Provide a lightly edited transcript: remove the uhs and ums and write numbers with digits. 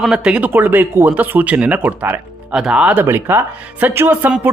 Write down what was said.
ತೆಗೆದುಕೊಳ್ಳಬೇಕು ಅಂತ ಸೂಚನೆಯನ್ನ ಕೊಡ್ತಾರೆ. ಅದಾದ ಬಳಿಕ ಸಚಿವ ಸಂಪುಟ.